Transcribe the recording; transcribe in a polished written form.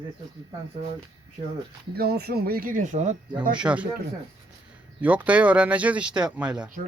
Soktuktan sonra bir şey olur. Donsun bu 2 gün sonra. Yumuşar. Biliyor musun? Yok dayı, öğreneceğiz işte yapmayla.